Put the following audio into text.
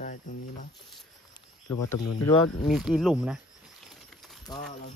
ได้ตรงนี้มั้ง หรือว่าตรงนู้น ไม่รู้ว่ามีกี่หลุมนะ ก็เรา